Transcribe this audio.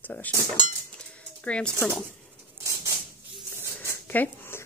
So that should be good. Grams per mole. Okay.